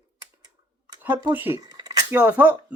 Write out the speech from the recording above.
살포시 끼워서.